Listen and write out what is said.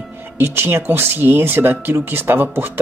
e tinha consciência daquilo que estava por